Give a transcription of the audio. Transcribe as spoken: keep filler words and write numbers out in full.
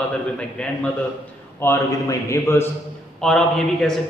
With my grandmother और with my neighbours. और आप ये भी कह सकते।